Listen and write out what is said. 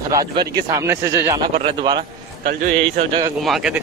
राजबाड़ी के सामने से जो जाना पड़ रहा है दोबारा। कल जो यही सब जगह घुमा के।